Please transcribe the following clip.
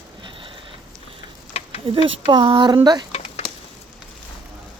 ഇത് സ്പാറിന്റെ.